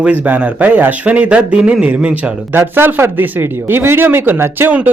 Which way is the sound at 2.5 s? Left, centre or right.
Right.